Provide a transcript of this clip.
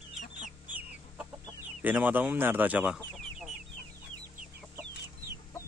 Benim adamım nerede acaba?